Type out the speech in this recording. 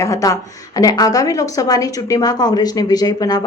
હતા અને આગામી લોકસભાની ચૂંટણીમાં કોંગ્રેસને વિજય બનાવવા.